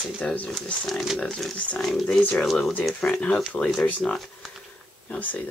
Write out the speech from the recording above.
See, those are the same. Those are the same. These are a little different. Hopefully there's not, y'all see.